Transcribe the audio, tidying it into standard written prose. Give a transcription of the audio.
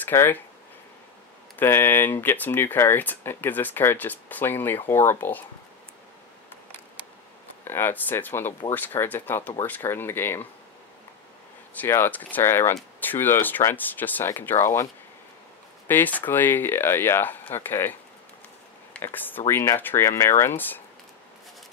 Card, then get some new cards, because this card is just plainly horrible. I'd say it's one of the worst cards, if not the worst card in the game. So yeah, let's get started. I run two of those Trents just so I can draw one. Basically, yeah, okay. X3 Naturia Marens.